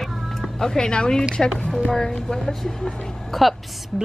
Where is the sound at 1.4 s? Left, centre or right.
Centre.